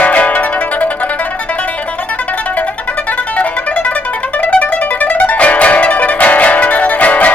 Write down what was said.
(no speech)